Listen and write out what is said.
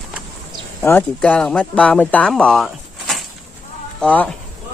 Đó, chiều cao là 1m38 bò. Đó.